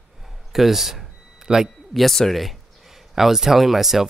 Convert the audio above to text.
Because like yesterday, I was telling myself.